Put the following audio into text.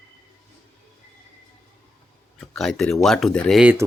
काहीतरी वाटू द्या रे. तू.